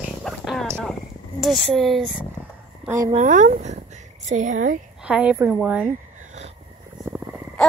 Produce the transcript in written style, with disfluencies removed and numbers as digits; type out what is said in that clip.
This is my mom. Say hi. Hi, everyone.